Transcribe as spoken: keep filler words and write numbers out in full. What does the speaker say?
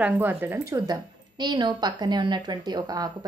రంగు అద్దడం చూద్దాం. నేను పక్కనే ఉన్నటువంటి ఒక ఆకు.